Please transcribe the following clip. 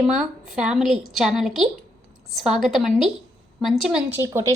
మా ఫ్యామిలీ ఛానల్కి స్వాగతం అండి. మంచి మంచి.